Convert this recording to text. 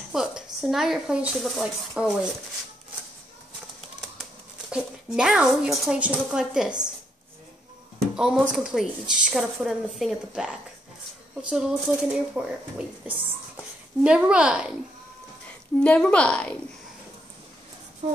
Look, so now your plane should look like, oh wait. Okay, now your plane should look like this. Almost complete. You just gotta put in the thing at the back. What's it look like an airport? Wait, this. Never mind. Never mind.